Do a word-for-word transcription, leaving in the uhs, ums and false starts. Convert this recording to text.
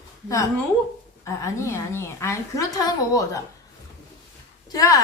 자, 아, 아니 아니 아니 그렇다는 거고. 자, 제가.